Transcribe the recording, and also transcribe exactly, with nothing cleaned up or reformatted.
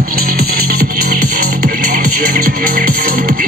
An object from